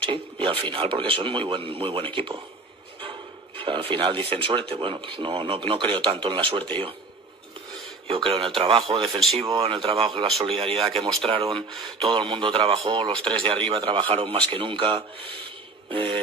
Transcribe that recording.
Sí, y al final, porque son muy buen equipo. O sea, al final dicen suerte. Bueno, pues no creo tanto en la suerte yo. Yo creo en el trabajo defensivo, en el trabajo, la solidaridad que mostraron. Todo el mundo trabajó, los tres de arriba trabajaron más que nunca.